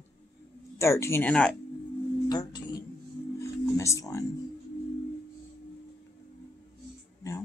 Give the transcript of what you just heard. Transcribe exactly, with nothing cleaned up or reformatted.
thirteen, and I, thirteen, I missed one. No.